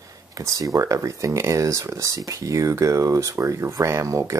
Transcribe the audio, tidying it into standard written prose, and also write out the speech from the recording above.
You can see where everything is, where the CPU goes, where your RAM will go.